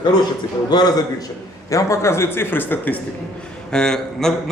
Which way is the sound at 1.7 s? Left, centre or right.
Left.